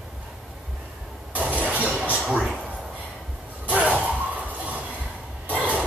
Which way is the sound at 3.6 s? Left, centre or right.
Right.